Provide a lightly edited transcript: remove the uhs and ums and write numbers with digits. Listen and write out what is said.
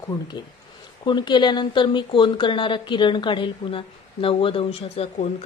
खूण केली. खूण केल्यानंतर मी कोन करणारा किरण काढेल. पुन्हा 90 अंशाचा कोन.